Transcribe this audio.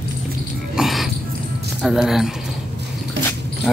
Adaran.